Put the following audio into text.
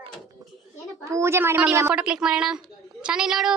ಪೂಜೆ ಮಾಡಿ ಒಂದು ಫೋಟೋ ಕ್ಲಿಕ್ ಮಾಡೋಣ. ಚೆನ್ನಾಗಿ ನೋಡು.